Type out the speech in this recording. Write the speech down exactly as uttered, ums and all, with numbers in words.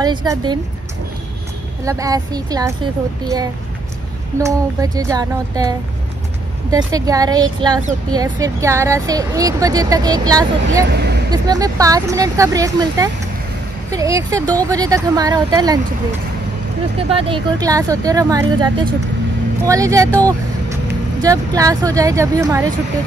College का दिन मतलब ऐसी क्लासेस होती है, नौ बजे जाना होता है, दस से ग्यारह एक क्लास होती है, फिर ग्यारह से एक बजे तक एक क्लास होती है जिसमें हमें पाँच मिनट का ब्रेक मिलता है, फिर एक से दो बजे तक हमारा होता है लंच ब्रेक, फिर उसके बाद एक और क्लास होती है और हमारी हो जाती है छुट्टी। कॉलेज है तो जब क्लास हो जाए जब भी हमारी छुट्टी।